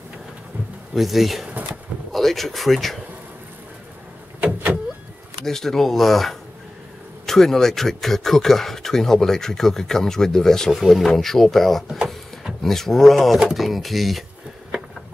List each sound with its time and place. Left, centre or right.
0.9 s speech: centre
4.4 s vehicle: right
5.4 s speech: centre